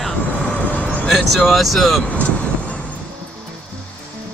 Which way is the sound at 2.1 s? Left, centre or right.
Left.